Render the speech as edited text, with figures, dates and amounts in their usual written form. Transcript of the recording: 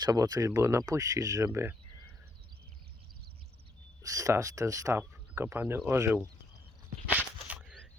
Trzeba coś było napuścić, żeby ten staw wykopany ożył.